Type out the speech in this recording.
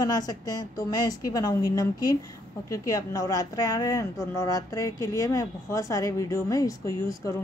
बना सकते हैं। तो मैं इसकी बनाऊंगी नमकीन, और क्योंकि अब नवरात्रे आ रहे हैं तो नवरात्रे के लिए मैं बहुत सारे वीडियो में इसको यूज़ करूँगी।